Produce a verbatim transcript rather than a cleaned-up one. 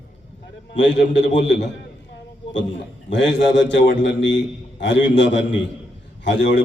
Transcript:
महेश ढमढेरे बोलले ना, पण महेश दादांच्या वडिलांनी, अरविंद दादांनी हा ज्यावेळी.